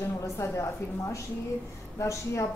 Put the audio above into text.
Genul ăsta de a filma, dar și a